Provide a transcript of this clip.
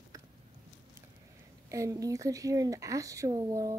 And you could hear in the astral world.